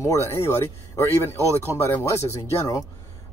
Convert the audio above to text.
More than anybody, or even all the combat MOSs in general.